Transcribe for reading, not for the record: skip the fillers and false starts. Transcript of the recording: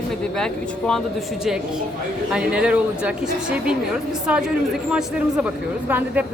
Belki 3 puan da düşecek. Hani neler olacak hiçbir şey bilmiyoruz. Biz sadece önümüzdeki maçlarımıza bakıyoruz. Ben de.